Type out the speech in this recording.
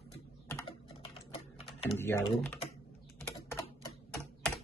and Yarrow.